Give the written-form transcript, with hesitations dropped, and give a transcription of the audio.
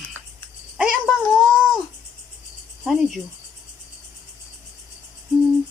Ay, ang bango! Honeydew.